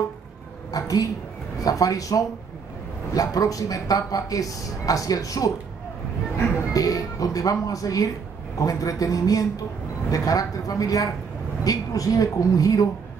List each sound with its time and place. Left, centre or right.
0.7 s a woman's voice: left
6.7 s speech: left